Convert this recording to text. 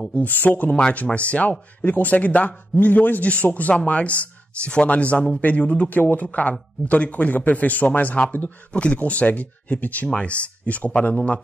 um soco numa arte marcial, ele consegue dar milhões de socos a mais, se for analisar num período, do que o outro cara. Então ele aperfeiçoa mais rápido, porque ele consegue repetir mais. Isso comparando